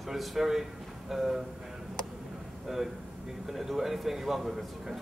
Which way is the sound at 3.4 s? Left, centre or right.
Centre.